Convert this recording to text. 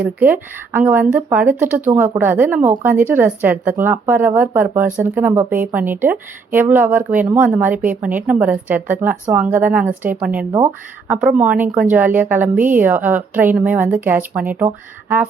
இருக்குது. அங்கே வந்து படுத்துட்டு தூங்கக்கூடாது, நம்ம உட்காந்துட்டு ரெஸ்ட் எடுத்துக்கலாம். Per hour per பர்சனுக்கு நம்ம பே பண்ணிவிட்டு எவ்வளோ ஹவருக்கு வேணுமோ அந்த மாதிரி பே பண்ணிவிட்டு நம்ம ரெஸ்ட் எடுத்துக்கலாம். ஸோ அங்கே தான் நாங்கள் ஸ்டே பண்ணியிருந்தோம். அப்புறம் மார்னிங் கொஞ்சம் ஏர்லியாக கிளம்பி ட்ரெயினுமே வந்து கேட்ச் பண்ணிட்டோம்.